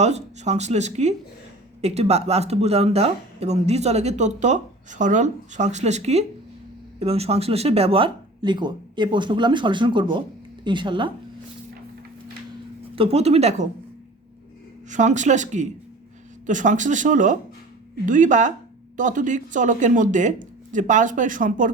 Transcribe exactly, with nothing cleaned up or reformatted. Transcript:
সংশ্লেষ কি, একটি বাস্তব উদাহরণ দাও এবং দ্বিচলকের তত্ত্ব সরল সংশ্লেষ কি এবং সংশ্লেষের ব্যবহার লিখো। এই প্রশ্নগুলো আমি সলিউশন করব ইনশাল্লাহ। তো প্রথমে দেখো সংশ্লেষ কি। তো সংশ্লেষ হলো দুই বা ততোধিক চলকের মধ্যে যে পারস্পরিক সম্পর্ক।